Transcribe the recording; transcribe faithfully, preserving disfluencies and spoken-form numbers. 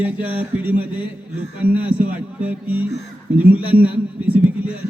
च्या पिढीमध्ये लोकांना असं वाटतं की, म्हणजे मुलांना स्पेसिफिकली.